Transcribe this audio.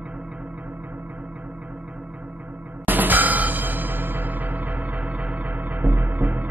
(no speech)